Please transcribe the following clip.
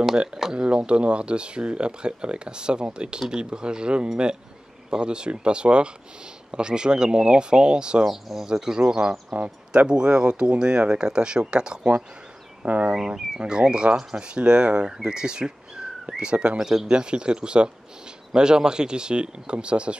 Je mets l'entonnoir dessus, après avec un savant équilibre, je mets par-dessus une passoire. Alors je me souviens que dans mon enfance, on faisait toujours un tabouret retourné avec attaché aux quatre coins un grand drap, un filet de tissu, et puis ça permettait de bien filtrer tout ça. Mais j'ai remarqué qu'ici, comme ça, ça